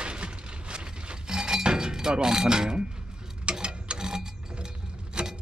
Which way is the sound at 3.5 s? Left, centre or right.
Right.